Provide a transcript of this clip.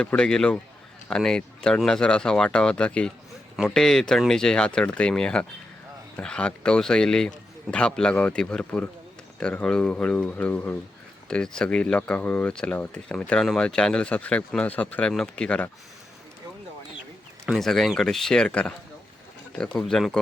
पुढे गेलो आणि चढण्यासर असा वाटा होता की मोठे चढणीचे ह्या चढते मी. हा हाक तवसं येली धाप लगावती भरपूर. तर हळूहळू हळूहळू ते सगळी लोकं हळूहळू चलावते. तर मित्रांनो, माझं चॅनल सबस्क्राईब पुन्हा सबस्क्राईब नक्की करा आणि सगळ्यांकडे शेअर करा. तर खूप जण.